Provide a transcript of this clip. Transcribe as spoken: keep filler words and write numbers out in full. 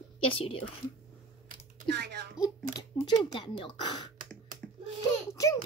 Yes, you do. No, I don't. You drink that milk. Drink.